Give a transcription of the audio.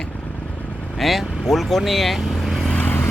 હે, ભૂલ કોની હે?